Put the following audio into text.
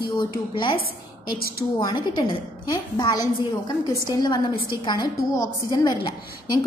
CO2 plus H2O ആണ് കിട്ടേണ്ടത്. Balance ചെയ്ത് നോക്കാം. ക്വസ്റ്റ്യനിൽ വന്ന മിസ്റ്റേക്കാണ്, 2 ഓക്സിജൻ വരില്ല. ഞാൻ.